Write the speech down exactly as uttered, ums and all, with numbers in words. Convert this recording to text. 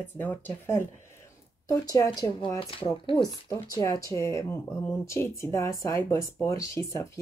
De orice fel. Tot ceea ce v-ați propus, tot ceea ce munciți, da, să aibă spor și să fie.